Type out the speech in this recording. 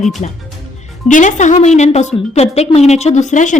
घेतला. गेल्या 6 महिन्यांपासून प्रत्येक महिन्याच्या दुसऱ्या.